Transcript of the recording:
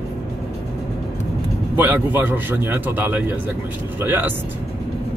Bo jak uważasz, że nie, to dalej jest, jak myślisz, że jest.